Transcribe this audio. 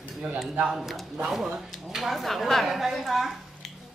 Vô dành đâu đấu hả? Đây ta.